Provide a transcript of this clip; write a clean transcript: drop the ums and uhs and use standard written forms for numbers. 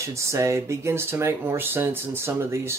Should say, begins to make more sense in some of these